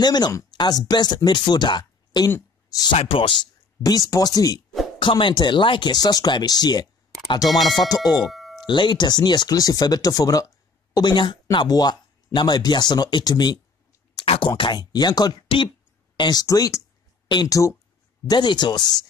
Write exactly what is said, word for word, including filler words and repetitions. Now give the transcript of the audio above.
Naming him as best midfielder in Cyprus. B Sports T V, comment, like, subscribe, share. Atɔma no fato all latest ne exclusive ɛbɛtɔ fam no, wobɛnya na aboa na ma ebiase no ɛtumi akɔnkan. Yɛnkɔ deep and straight into the details.